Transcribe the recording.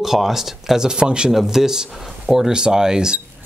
Cost as a function of this order size.